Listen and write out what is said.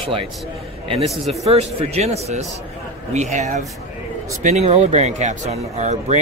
Lights. And this is a first for Genesus. We have spinning roller bearing caps on our brand